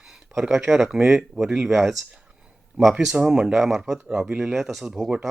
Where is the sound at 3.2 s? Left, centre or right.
Centre.